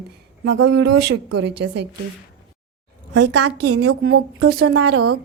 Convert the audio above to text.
माका video shoot करूच्यासाठी. हय काकीन एक मोठोसो नारळ.